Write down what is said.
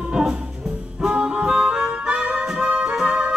(no speech)